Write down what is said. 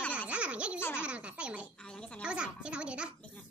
རང་ང་རང་ཡ་གི་གུ་ཡི་རང་ང་རང་ད་ས་ཡོད་མ་རེད། ཧ་གོ་སོང་། བྱས་ཙང་འོ་དེ་རེད་ད།